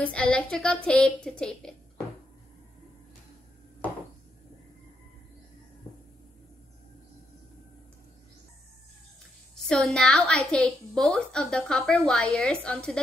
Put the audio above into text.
Use electrical tape to tape it. So now I tape both of the copper wires onto the